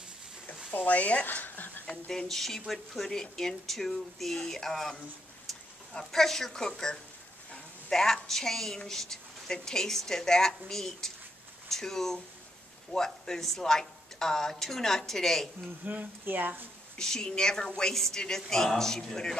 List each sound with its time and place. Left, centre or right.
0.7 s speech: left
1.9 s speech: centre
7.9 s speech: centre
15.8 s speech: right
16.9 s a woman's voice: centre